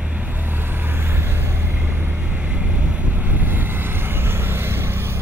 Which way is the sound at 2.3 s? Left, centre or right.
Right.